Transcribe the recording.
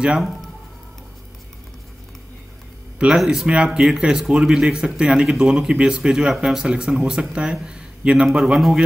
Exam. Plus इसमें आप gate का स्कोर भी देख सकते हैं, यानी कि दोनों की बेस पे जो है आपका सिलेक्शन हो सकता है। ये नंबर 1 हो गया।